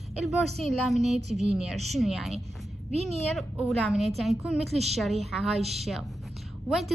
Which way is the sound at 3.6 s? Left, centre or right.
Centre.